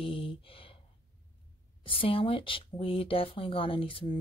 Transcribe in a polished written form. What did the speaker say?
The sandwich, we definitely gonna need some